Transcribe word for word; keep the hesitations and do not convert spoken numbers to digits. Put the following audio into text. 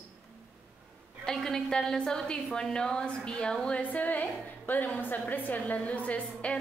Al conectar los audífonos vía U S B podremos apreciar las luces